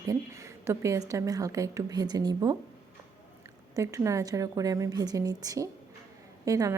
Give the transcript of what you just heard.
তো পেঁয়াজটা আমি হালকা একটু ভেজে নিব। তো একটু নাড়াচাড়া করে আমি ভেজে নিচ্ছি। এই রান্না।